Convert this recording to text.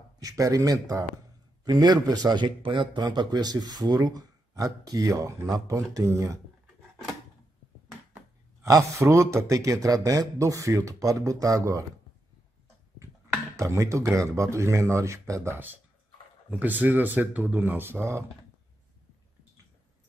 Experimentar. Primeiro, pessoal, a gente põe a tampa com esse furo aqui, ó, na pontinha. A fruta tem que entrar dentro do filtro. Pode botar agora. Tá muito grande, bota os menores pedaços. Não precisa ser tudo não, só.